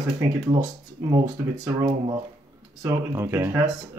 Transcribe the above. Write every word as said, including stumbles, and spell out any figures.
I think it lost most of its aroma. So it, Okay. it has.